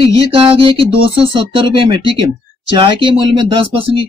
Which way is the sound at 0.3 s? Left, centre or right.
Right.